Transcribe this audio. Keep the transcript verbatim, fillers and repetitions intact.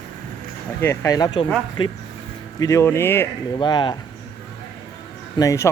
โอเค ใครรับชมคลิป วิดีโอนี้หรือว่า ในช่อง